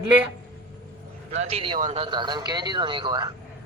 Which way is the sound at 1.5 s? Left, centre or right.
Centre.